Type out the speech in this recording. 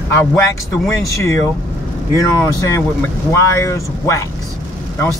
I waxed the windshield, you know what I'm saying, with Meguiar's wax. Don't